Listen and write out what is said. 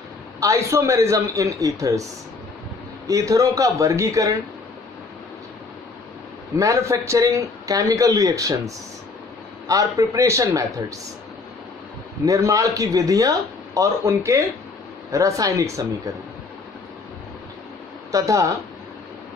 Isomerism in ethers, ईथरों का वर्गीकरण, manufacturing chemical reactions और प्रिपरेशन मेथड्स, निर्माण की विधियां और उनके रासायनिक समीकरण, तथा।